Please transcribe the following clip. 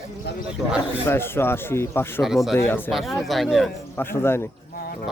480, 500-র মধ্যেই আছে। 500 যায়নি আজ। 500 যায়নি।